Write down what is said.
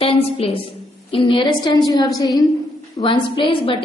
Tens place. In nearest tens you have seen ones place, but